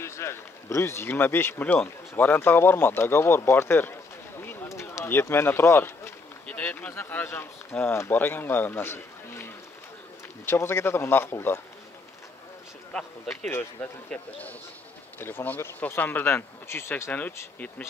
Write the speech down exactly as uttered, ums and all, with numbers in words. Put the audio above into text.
Bir yuz yigirma besh million. Variantlarga bormi? Договор, barter. Yetmayna turar. Yetar yetmasdan qarashamiz. Ha, bor ekan nasib. Necha bo'lsa ketadi bu naqd pulda? Shu naqd pulda kelaversin, gaplashamiz. Telefon nomer? to'qson birdan uch yuz sakson uch yetmish.